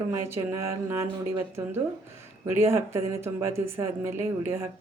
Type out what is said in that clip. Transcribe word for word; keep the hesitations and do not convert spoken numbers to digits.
My channel. ನಾನು ನೋಡಿ ಇವತ್ತೊಂದು ವಿಡಿಯೋ ಹಾಕ್ತಾಯಿದ್ದೀನಿ. ತುಂಬ ದಿವಸ ಆದಮೇಲೆ ವಿಡಿಯೋ ಹಾಕ್ತಾ.